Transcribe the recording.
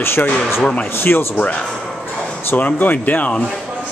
To show you is where my heels were at. So when I'm going down,